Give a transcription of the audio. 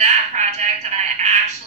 That project, I actually